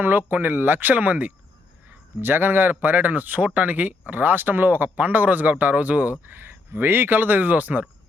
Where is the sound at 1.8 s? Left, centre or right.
Right.